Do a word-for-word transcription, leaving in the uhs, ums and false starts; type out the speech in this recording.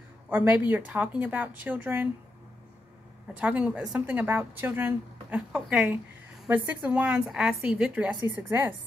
Or maybe you're talking about children or talking about something about children. Okay. But Six of Wands, I see victory. I see success.